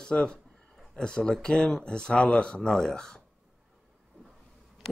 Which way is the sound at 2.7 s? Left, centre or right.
Centre.